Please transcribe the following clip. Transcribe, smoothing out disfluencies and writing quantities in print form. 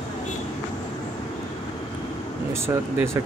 ये सब देख सकते।